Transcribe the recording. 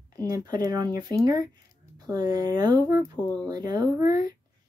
And then put it on your finger. Pull it over, pull it over.